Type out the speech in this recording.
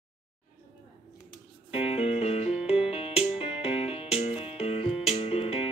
(no speech)